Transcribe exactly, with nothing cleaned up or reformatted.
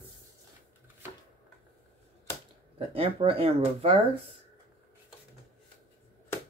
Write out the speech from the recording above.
The Emperor in reverse.